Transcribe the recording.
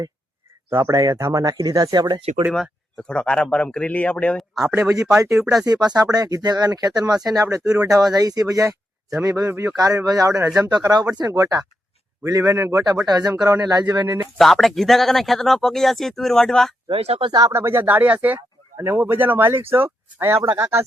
તો આપણે અહીંયા ધામા નાખી દીધા છે આપણે ચીકુડીમાં, તો થોડોક આરામ બારામ કરી લઈએ આપણે. હવે આપણે બીજી પાર્ટી ઉપડા છે પાછા આપણે ગીતે કાકાના ખેતરમાં છે ને આપણે તુર વઢાવા જઈએ છીએ. બધા જમી બમી બીજું કાર બધા આપણે હજમ તો કરાવવો પડશે ને ગોટા ગુલીબેન ગોટા બોટા હજમ કરાવવાને લાલજીભાઈ ને. તો આપણે ગીધા કાકાના ખેતરમાં પગી ગયા છીએ તુર વાઢવા. જોઈ શકો છો, આપણા બધા દાડિયા છે અને હું બધાનો માલિક છું. અહીંયા આપણા કાકા.